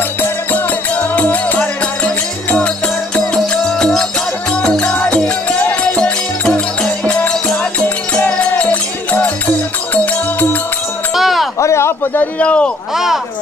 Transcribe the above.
अरे आप पधारी रहो। हाँ।